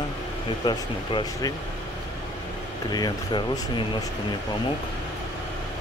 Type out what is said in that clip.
Этаж мы прошли. Клиент хороший, немножко мне помог.